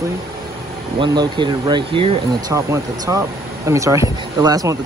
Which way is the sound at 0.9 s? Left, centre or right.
Centre.